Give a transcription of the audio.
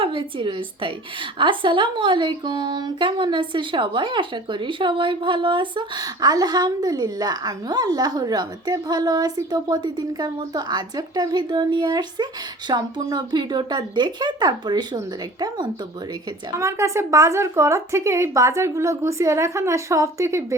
হবে চিরস্থায়ী। আসসালামু আলাইকুম, কেমন আছে সবাই? আশা করি সবাই ভালো আছো। আলহামদুলিল্লাহ, আমিও আল্লাহর রহমতে ভালো আছি। তো প্রতিদিনকার মতো আজ একটা ভিডিও নিয়ে আসছি। সম্পূর্ণ ভিডিওটা দেখে তারপরে সুন্দর একটা মন্তব্য রেখে যাও। আমার কাছে বাজার করার থেকে এই বাজারগুলো গুছিয়ে রাখা না সব থেকে।